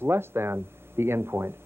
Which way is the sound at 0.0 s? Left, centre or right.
Right.